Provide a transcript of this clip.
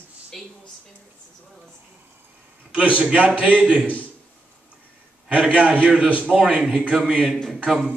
Evil spirits as well as good. Listen, got to tell you this. Had a guy here this morning, he come